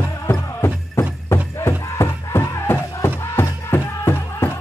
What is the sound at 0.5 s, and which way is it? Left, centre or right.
Music, left.